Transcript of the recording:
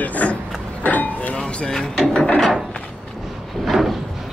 You know what I'm saying?